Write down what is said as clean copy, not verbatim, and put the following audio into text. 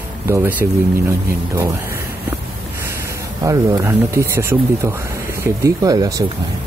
Dove seguirmi in ogni dove. Allora, notizia subito che dico è la seguente.